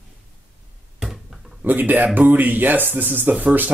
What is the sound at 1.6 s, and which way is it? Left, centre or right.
Speech, right.